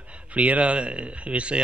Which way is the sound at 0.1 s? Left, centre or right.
Right.